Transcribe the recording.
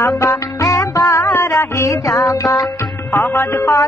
এবাৰ আহি যাবা সহজ।